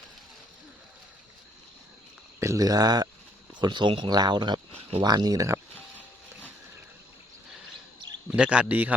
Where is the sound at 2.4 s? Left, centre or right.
Right.